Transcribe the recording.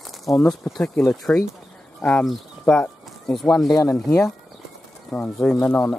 on this particular tree, but there's one down in here. Try and zoom in on it.